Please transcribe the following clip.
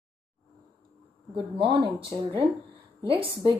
Good morning, children. Let's begin.